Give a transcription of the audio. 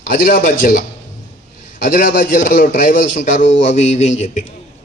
ఆదిలాబాద్ జిల్లాలో ట్రైబల్స్ ఉంటారు అవి ఇవి అని చెప్పి.